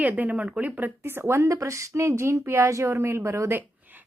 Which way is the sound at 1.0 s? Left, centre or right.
Right.